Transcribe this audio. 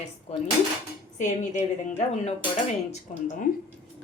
వేసుకొని సేమ్ ఇదే విధంగా ఉన్న కూడా వేయించుకుందాం.